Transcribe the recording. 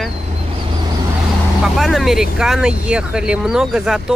По Панамерикано ехали, много.